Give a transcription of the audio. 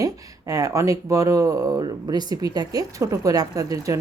অনেক বড় রেসিপিটাকে ছোট করে আপনাদের জন্য।